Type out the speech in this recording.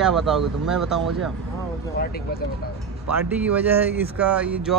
क्या बताओगे तुम? मैं बताऊँ वजह? हाँ, पार्टी की वजह बताओ। पार्टी की वजह है कि इसका ये जॉब।